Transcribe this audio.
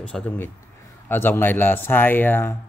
600.000. Dòng này là size.